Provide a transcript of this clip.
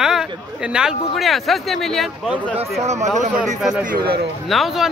हाँ, ते नाल कुकड़ियां सस्ते मिलियां। सोहना माशाअल्लाह, मंडी सस्ती हो। 900।